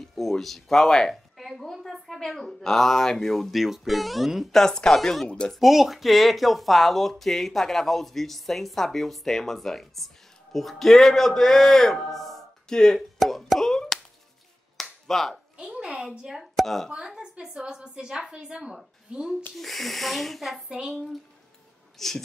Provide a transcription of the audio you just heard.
Hoje, qual é? Perguntas cabeludas. Ai, meu Deus, perguntas cabeludas. Por que que eu falo ok pra gravar os vídeos sem saber os temas antes? Por que, meu Deus? Que eu adoro. Vai. Em média, quantas pessoas você já fez amor? 20, 50, 100?